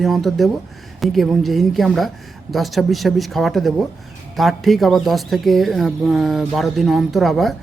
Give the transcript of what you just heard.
অন্তর দেবো। এবং যেদিনকে আমরা 10-26-26 খাবারটা দেবো তার ঠিক আবার 10 থেকে 12 দিন অন্তর আবার।